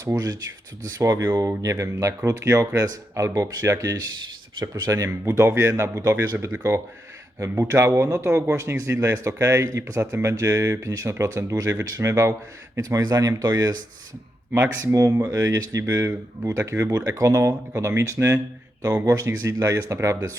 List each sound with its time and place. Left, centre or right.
0.0 s speech: right
14.9 s speech: right